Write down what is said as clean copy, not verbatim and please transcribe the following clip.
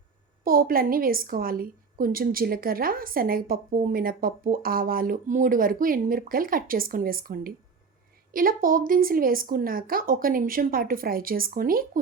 పోపులన్నీ వేసుకోవాలి. కొంచెం జీలకర్ర, శనగపప్పు, మినపప్పు, ఆవాలు, 3 వరకు ఎండుమిరపకాయలు కట్ చేసుకొని వేసుకోండి. ఇలా పోపు దినుసులు వేసుకున్నాక ఒక నిమిషం పాటు ఫ్రై చేసుకొని.